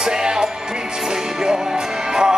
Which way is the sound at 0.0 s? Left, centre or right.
Centre.